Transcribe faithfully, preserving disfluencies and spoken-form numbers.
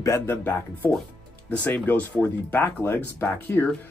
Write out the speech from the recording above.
Bend them back and forth. The same goes for the back legs back here.